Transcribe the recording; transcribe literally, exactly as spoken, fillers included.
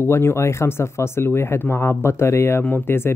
One UI خمسة فاصل واحد مع بطارية ممتازة.